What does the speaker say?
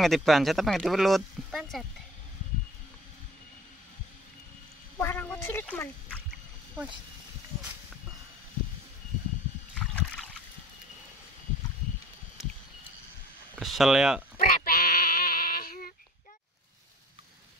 Ngeti bancet apa ngeti welut? Bancet. Warang cilik man. Wes. Kesel ya. Prepe.